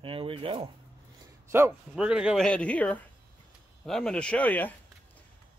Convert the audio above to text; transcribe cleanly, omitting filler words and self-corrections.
There we go. So we're going to go ahead here, and I'm going to show you.